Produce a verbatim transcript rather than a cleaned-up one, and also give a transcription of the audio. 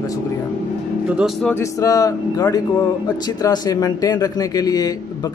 शुक्रिया। तो दोस्तों, जिस तरह गाड़ी को अच्छी तरह से मेंटेन रखने के लिए।